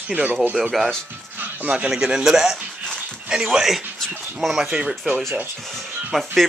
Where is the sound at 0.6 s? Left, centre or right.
Centre.